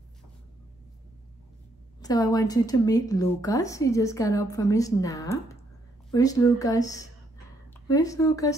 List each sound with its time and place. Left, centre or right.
2.0 s a woman's voice: centre